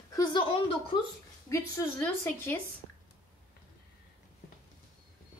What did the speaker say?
Hızı 19, güçsüzlüğü 8.